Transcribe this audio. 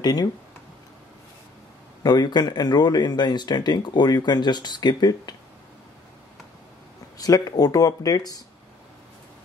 Continue. Now you can enroll in the Instant Ink or you can just skip it. Select auto updates.